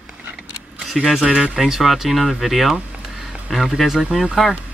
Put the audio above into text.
See you guys later. Thanks for watching another video. And I hope you guys like my new car.